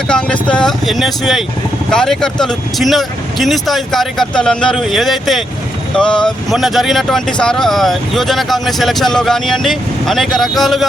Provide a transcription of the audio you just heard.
Congress NSUI కార్యకర్తలు, కింది స్థాయి కార్యకర్తలు అందరూ ఏదైతే మొన్న జరిగినటువంటి యువజన కాంగ్రెస్ ఎలక్షన్లో కానివ్వండి, అనేక రకాలుగా.